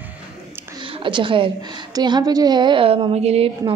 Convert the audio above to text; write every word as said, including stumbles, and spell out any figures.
अच्छा खैर, तो यहाँ पे जो है मामा के लिए।